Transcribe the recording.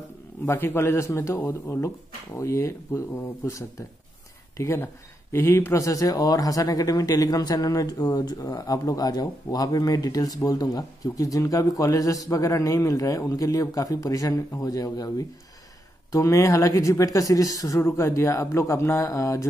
बाकी कॉलेजेस में तो वो लोग ये पूछ सकते हैं, ठीक है ना। यही प्रोसेस है। और हसन academy Telegram channel में आप लोग आ जाओ, वहाँ पे मैं डिटेल्स बोल दूंगा, क्योंकि जिनका भी कॉलेजेस वगैरह नहीं मिल रहा है उनके लिए काफ़ी परेशान हो जाओगे अभी। तो मैं हालांकि जीपेट का सीरीज शुरू कर दिया, आप लोग अपना जो।